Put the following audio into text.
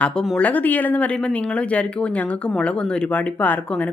അപ്പോൾ മുളക് തീയലെന്ന് പറയുമ്പോൾ നിങ്ങൾ വിചാരിക്കുമോ ഞങ്ങൾക്ക് മുളകൊന്നും ഒരുപാട് ഇപ്പോൾ ആർക്കും അങ്ങനെ.